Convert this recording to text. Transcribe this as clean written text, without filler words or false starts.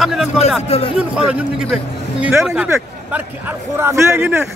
Xam ne dañ koo daan ñun, xoolal, ñun ñu ngi bég. Yéen a ngi bég. Barki alxuraan. Fii ngi neex.